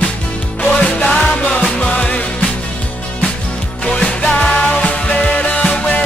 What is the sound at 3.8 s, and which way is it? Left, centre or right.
Music, left.